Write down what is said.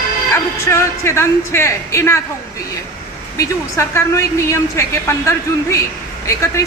આ વૃક્ષ છેદન છે એ ના થવું જોઈએ. બીજું, સરકારનો એક નિયમ છે કે 15 જૂનથી 31